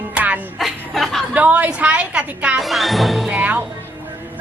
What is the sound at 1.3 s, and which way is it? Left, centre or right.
A woman's voice, centre.